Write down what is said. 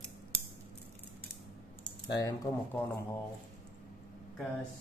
Đây em có một con đồng hồ.